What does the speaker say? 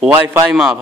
واي فاي ما.